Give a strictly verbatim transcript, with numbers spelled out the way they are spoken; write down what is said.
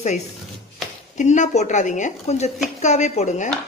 Size தின்னா போட்டுறாதீங்க, கொஞ்சம் திக்காவே போடுங்க.